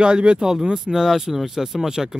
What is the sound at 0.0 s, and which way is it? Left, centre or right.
Speech, centre.